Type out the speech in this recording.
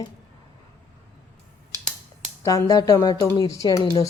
कांदा, टोमॅटो, मिरची आणि लसूण.